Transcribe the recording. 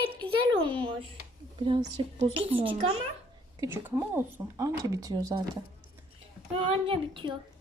Evet, güzel olmuş. Birazcık bozuk mu olmuş? Küçücük ama. Küçük ama olsun. Anca bitiyor zaten. Anca bitiyor.